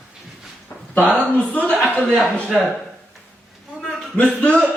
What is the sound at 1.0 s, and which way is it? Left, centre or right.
Speech, left.